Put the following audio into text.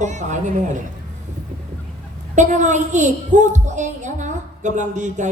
ต้องตายแน่ๆเลย เป็นอะไรอีกพูดตัวเองอีกแล้วนะ กำลังดีใจ